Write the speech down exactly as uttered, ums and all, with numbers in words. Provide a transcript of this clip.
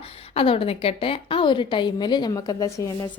അതവിടെ നിൽക്കട്ടെ. ആ ഒരു ടൈമിൽ നമുക്കെന്താ ചെയ്യേണ്ടത്?